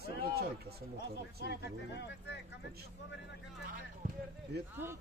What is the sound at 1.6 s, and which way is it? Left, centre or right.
Speech, left.